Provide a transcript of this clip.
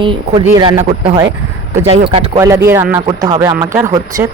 খড়ি দিয়ে রান্না করতে হয়। তো যাই হোক, কাঠকয়লা দিয়ে রান্না করতে হবে আমাকে, আর হচ্ছে।